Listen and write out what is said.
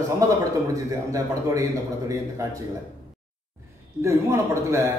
சம்மந்தப்படுத்த முடிஞ்சது அந்த படத்தோடைய இந்த படத்தோடைய இந்த காட்சிகளை. இந்த விமான படத்தில்.